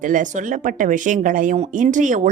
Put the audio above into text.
சொல்லப்பட்ட விஷயங்களையும் இன்றைய